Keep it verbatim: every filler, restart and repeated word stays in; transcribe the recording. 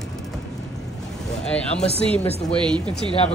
Well, hey, I'm gonna see you, Mister Wade. You continue to have a